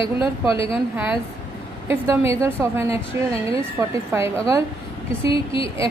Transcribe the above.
Regular polygon has if the measures of an exterior angle is 45। अगर किसी की।